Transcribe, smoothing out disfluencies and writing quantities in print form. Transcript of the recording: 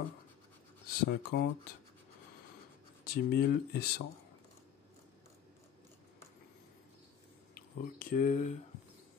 50, 10 000 et 100. Ok.